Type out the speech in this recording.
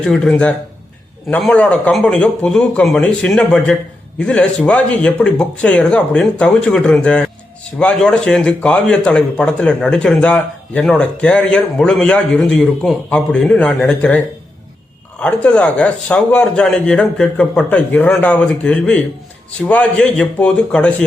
நடிச்சுக்கிட்டு இருந்தார். நம்மளோட கம்பெனியோ புது கம்பெனி, சின்ன பட்ஜெட், இதுல சிவாஜி எப்படி புக் செய்யறது அப்படின்னு தவிச்சுக்கிட்டு இருந்தேன். சிவாஜியோட சேர்ந்து காவிய தலைவி படத்துல நடிச்சிருந்தா என்னோட கேரியர் முழுமையா இருந்து இருக்கும் அப்படின்னு நான் நினைக்கிறேன். அடுத்ததாக சவுகார் ஜானகியிடம் கேட்கப்பட்ட இரண்டாவது கேள்வி, சிவாஜியை எப்போது கடைசி